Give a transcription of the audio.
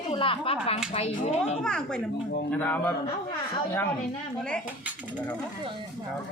ธุระปะปังไปอยู่ โอ้ก็วางไปนะ ถามว่า เอาค่ะเอาอยู่ในน้ำ นะครับ ครับ